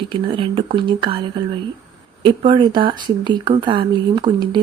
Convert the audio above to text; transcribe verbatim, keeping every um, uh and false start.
രണ്ട് കുഞ്ഞു കാലുകൾ വഴി. ഇപ്പോഴിതാ സിദ്ദീഖും ഫാമിലിയും കുഞ്ഞിന്റെ.